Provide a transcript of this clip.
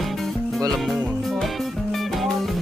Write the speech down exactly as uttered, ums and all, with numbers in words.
Engko lemu.